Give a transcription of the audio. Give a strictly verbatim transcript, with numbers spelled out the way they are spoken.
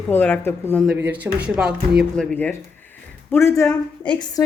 Olarak da kullanılabilir. Çamaşır balkonu yapılabilir. Burada ekstra